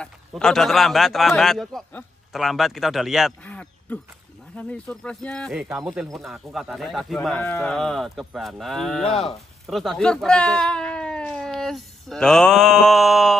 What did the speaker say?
Ah, udah terlambat, terlambat. Terlambat, kita udah lihat. Aduh, gimana nih surprise-nya? Kamu telepon aku katanya tadi macet, kebanan. Iya. Terus tadi Surprise. Tuh.